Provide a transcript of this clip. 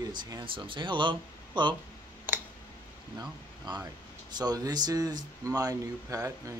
Is handsome. Say hello. Hello. No? Alright. So this is my new pet.